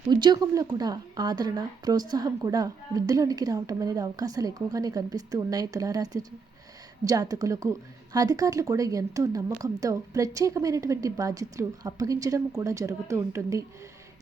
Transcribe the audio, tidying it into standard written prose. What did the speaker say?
ఉద్యోగంలో కూడా ఆదరణ, ప్రోత్సాహం కూడా వృద్ధిలోనికి రావటం అనేది అవకాశాలు ఎక్కువగానే కనిపిస్తూ ఉన్నాయి తులారాశి జాతకులకు. అధికారులు కూడా ఎంతో నమ్మకంతో ప్రత్యేకమైనటువంటి బాధ్యతలు అప్పగించడం కూడా జరుగుతూ ఉంటుంది.